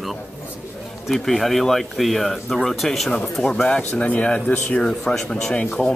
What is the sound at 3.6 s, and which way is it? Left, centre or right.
Speech, centre.